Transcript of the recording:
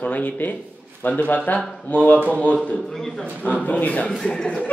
தொடங்கிட்டு வந்து பார்த்தா உமா பாப்பா மூத்து தூங்கிட்டாங்க.